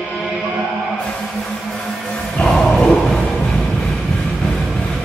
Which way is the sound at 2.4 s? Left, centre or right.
Centre.